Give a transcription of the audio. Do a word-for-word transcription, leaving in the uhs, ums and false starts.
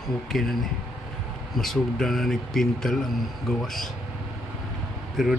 Okay na ni. Masugda na ni pintal ang gawas. Pero.